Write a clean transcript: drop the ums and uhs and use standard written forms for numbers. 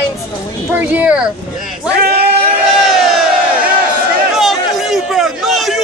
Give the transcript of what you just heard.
Per year. Yes! No Uber! No.